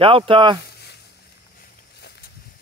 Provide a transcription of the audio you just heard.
Delta.